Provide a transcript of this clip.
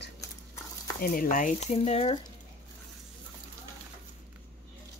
Any light in there.